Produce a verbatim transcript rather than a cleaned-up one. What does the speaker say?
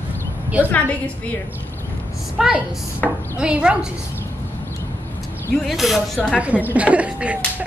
What's my biggest fear? Spiders. I mean roaches. You is a roach, so how can that be my biggest fear?